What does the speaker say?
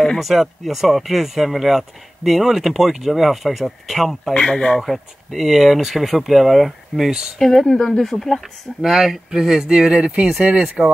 Jag måste säga att jag sa precis till Emelie att det är nog en liten pojkdröm jag haft faktiskt att kampa i bagaget. Det är, nu ska vi få uppleva det. Mys. Jag vet inte om du får plats. Nej, precis. Det är ju det. Det finns en risk av.